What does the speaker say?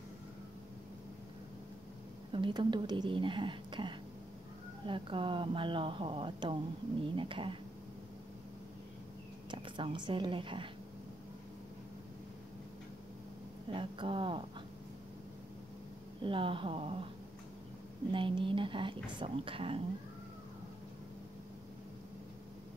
ตรงนี้ต้องดูดีๆนะคะค่ะ แล้วก็มารอหอตรงนี้นะคะ จับสองเส้นเลยค่ะ แล้วก็ รอหอ ในนี้นะคะอีก2ครั้ง